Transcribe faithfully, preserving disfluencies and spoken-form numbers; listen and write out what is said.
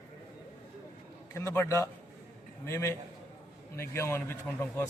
కింద పడ్డా మేమే నెగ్గాము అనిపించుకుంటాం కోసం.